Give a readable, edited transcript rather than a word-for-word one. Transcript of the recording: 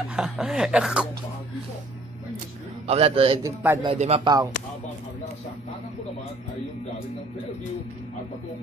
Of that electric fan, pwede mapang. Habang ang nasa kanan ko naman ay yung galing ng Fairview at patungong.